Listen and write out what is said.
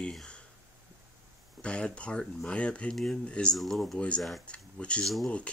Bad part, in my opinion, is the little boy's acting, which is a little kid.